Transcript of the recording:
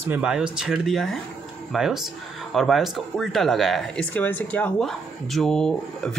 में बायोस छेड़ दिया है, बायोस, और बायोस को उल्टा लगाया है। इसके वजह से क्या हुआ, जो।